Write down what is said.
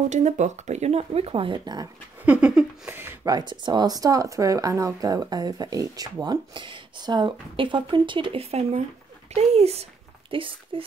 Holding the book, but you're not required now. Right, so I'll start through and I'll go over each one. So if I printed ephemera, please, this.